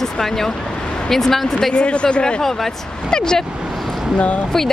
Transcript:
Z panią, więc mam tutaj co fotografować. Także No. pójdę.